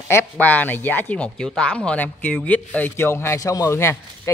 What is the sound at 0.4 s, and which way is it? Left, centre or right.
Speech, left.